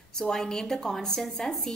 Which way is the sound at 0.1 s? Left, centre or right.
Centre.